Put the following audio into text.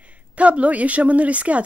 Tablo yaşamını riske.